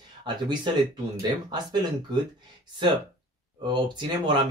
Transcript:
Ar trebui să le tundem astfel încât să obținem o